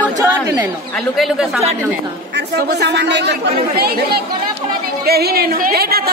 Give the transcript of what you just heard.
ଛୁଆଟେ ନାଇନ। ଆର୍ ଲୁକେଇ ଲୁକେଇ ସାମାନ ନଉଛନ୍। ଆର୍ ସବୁ ସାମାନ ନେଇକରି ପଳଉଛନ୍। କେହି ନାଇନ। ସେଇଟା ତ।